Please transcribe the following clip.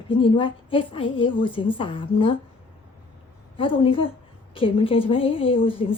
พินอินว่า XIAO เสียง3เนอะ แล้วตรงนี้ก็เขียนเหมือนกันใช่ไหม XIAO เสียง